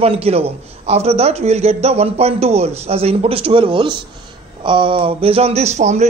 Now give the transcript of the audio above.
1 kilo ohm. After that we will get the 1.2 volts as the input is 12 volts. Based on this formulation.